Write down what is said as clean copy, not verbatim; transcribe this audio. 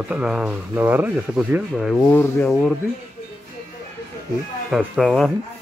La barra ya está cosida, va de borde a borde, ¿sí? Hasta abajo.